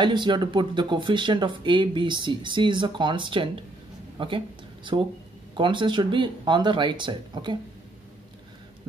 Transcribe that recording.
Values you have to put the coefficient of A, B, C. C is a constant. Okay, so constant should be on the right side. Okay.